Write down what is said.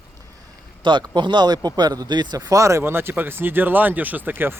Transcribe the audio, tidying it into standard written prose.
Так, погнали попереду. Дивіться, фари, вона типа з Нідерландів, щось таке.